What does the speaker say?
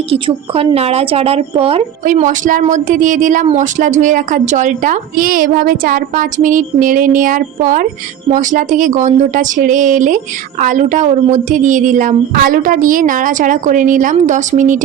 কিছুক্ষণ নাড়াচাড়ার পর ওই মশলার মধ্যে দিয়ে দিলাম মশলা ধুয়ে রাখার জলটা। দিয়ে এভাবে 4-5 মিনিট নেড়ে নেওয়ার পর মশলা থেকে গন্ধটা ছেড়ে এলে আলুটা ওর মধ্যে দিয়ে দিলাম। আলুটা দিয়ে নাড়াচাড়া করে নিলাম 10 মিনিট।